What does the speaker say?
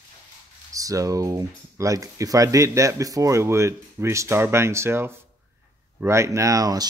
So like if I did that before, it would restart by itself. Right now, as